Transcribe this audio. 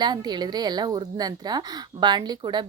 ಅಂತ ಹೇಳಿದರೆ ಎಲ್ಲ ಹುರಿದ ನಂತರ ಬಾಣಲಿ ಕೂಡ.